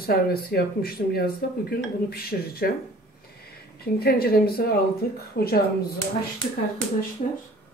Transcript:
Konservesi yapmıştım yazda. Bugün bunu pişireceğim. Şimdi tenceremizi aldık. Ocağımızı açtık arkadaşlar.